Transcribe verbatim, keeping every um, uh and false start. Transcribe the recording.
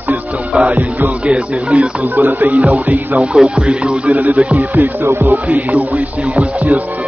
System buying guns, gas and missiles, but if they know these on coke crystals, then a little kid picks up a pistol, wish it was just a